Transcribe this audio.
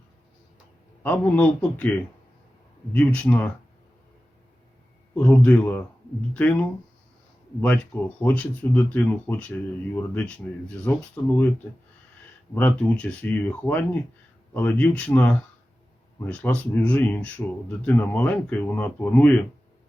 Або навпаки, дівчина родила дитину, батько хоче цю дитину, хоче юридичний зв'язок встановити, брати участь в її вихованні, але дівчина знайшла собі вже іншого. Дитина маленька, і вона планує.